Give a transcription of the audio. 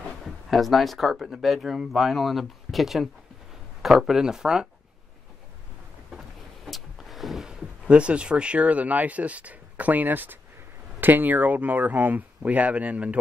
Has nice carpet in the bedroom, vinyl in the kitchen, carpet in the front. This is for sure the nicest, cleanest 10-year-old motorhome we have in inventory.